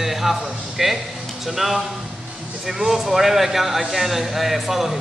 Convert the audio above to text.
Half, okay? So now, if he move or whatever, I can follow him.